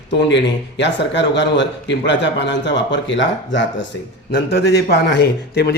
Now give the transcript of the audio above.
तोंड येणे यासारख्या रोगांवर पिंपळाच्या पानांचा वापर केला जात असे. नंतरचे जे पान आहे ते म्हणजे.